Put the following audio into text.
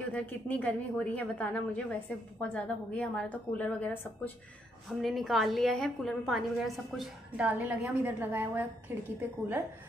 उधर कितनी गर्मी हो रही है बताना मुझे, वैसे बहुत ज़्यादा हो गई है। हमारा तो कूलर वगैरह सब कुछ हमने निकाल लिया है, कूलर में पानी वगैरह सब कुछ डालने लगे हम। इधर लगाया हुआ है खिड़की पे कूलर।